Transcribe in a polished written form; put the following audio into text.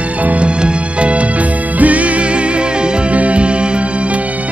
Dis-lui.